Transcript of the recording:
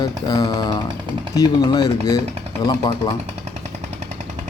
தீவுங்கள்லாம் இருக்குது, அதெல்லாம் பார்க்கலாம்.